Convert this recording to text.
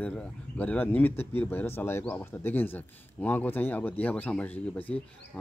गरेर निमित्त पीर भएर चलाएको अवस्था देखिन्छ। उहाँको चाहिँ अब देहावसान भइसकेपछि।